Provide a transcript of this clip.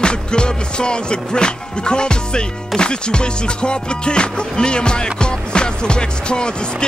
Are good, the songs are great. We conversate when situations complicate. Me and my accomplice, that's how ex-cons escape.